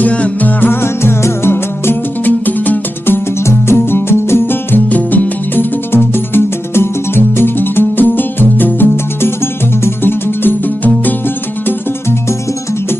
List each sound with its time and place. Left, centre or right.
0.0 s music: left
0.6 s music: left
3.4 s music: left